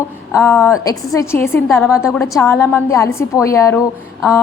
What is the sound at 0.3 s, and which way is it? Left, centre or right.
A woman's voice, centre.